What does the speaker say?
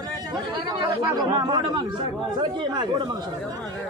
सरक की मागे.